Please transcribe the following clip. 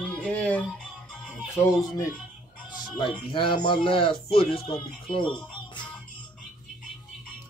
Me in and closing it like behind my last foot, it's gonna be closed.